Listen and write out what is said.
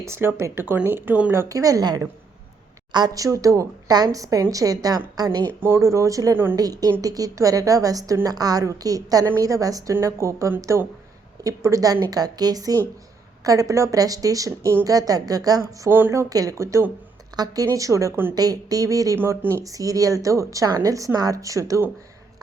ప్లేట్స్లో పెట్టుకొని రూమ్లోకి వెళ్ళాడు. అర్చుతో టైం స్పెండ్ చేద్దాం అని 3 రోజుల నుండి ఇంటికి త్వరగా వస్తున్న ఆరుకి తన మీద వస్తున్న కోపంతో ఇప్పుడు దాన్ని కక్కేసి కడుపులో ఫ్రస్ట్రేషన్ ఇంకా తగ్గక ఫోన్లో కెలుకుతూ అక్కినేని చూడకుంటే టీవీ రిమోట్ని సీరియల్తో ఛానల్స్ మార్చుతూ.